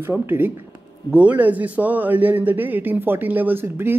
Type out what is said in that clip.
From trading. Gold, as we saw earlier in the day, 1814 levels it breached.